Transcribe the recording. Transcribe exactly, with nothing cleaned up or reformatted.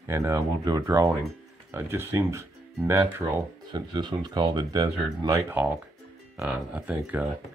And uh, we'll do a drawing. Uh, it just seems natural since this one's called the Desert Nighthawk. Uh, I think uh,